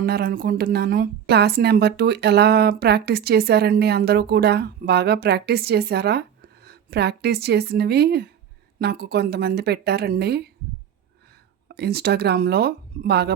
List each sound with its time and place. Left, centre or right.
0.0 s a woman's voice: right
11.7 s a woman's voice: right